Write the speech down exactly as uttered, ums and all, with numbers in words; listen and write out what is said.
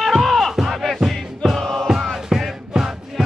安倍晋三は原発。